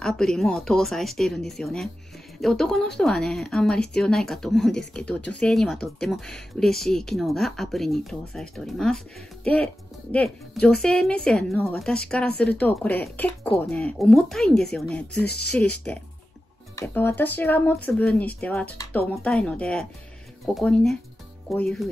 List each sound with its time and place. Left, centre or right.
0.0 s speech: centre
16.7 s speech: centre